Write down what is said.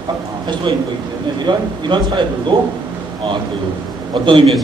할 수가 있는 거기 때문에 이런 사례들도 어떤 의미에서.